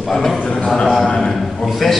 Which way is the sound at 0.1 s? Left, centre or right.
Centre.